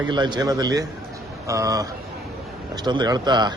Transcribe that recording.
ಆಗಿಲ್ಲ ಇಲ್ಲಿ ಚೈನಾದಲ್ಲಿ. ಅಷ್ಟೊಂದು ಹೇಳ್ತಾ.